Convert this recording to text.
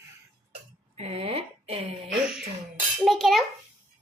এই তো। মেখে দাও।